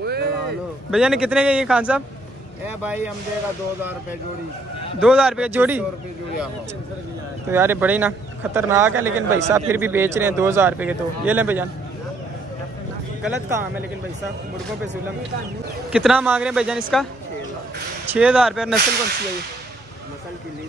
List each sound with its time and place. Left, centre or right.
0.0 s a sound: right
0.9 s a man's voice: centre
5.0 s a man's voice: centre
7.4 s a man's voice: centre
13.2 s a man's voice: centre
15.9 s a man's voice: centre